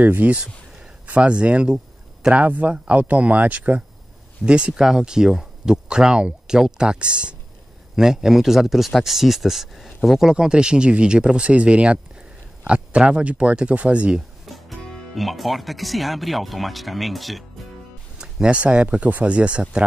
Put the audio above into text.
Serviço fazendo trava automática desse carro aqui, ó, do Crown, que é o táxi, né? É muito usado pelos taxistas. Eu vou colocar um trechinho de vídeo aí para vocês verem a trava de porta que eu fazia. Uma porta que se abre automaticamente. Nessa época que eu fazia essa trava,